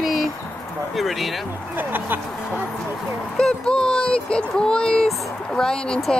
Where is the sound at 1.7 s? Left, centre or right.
Right.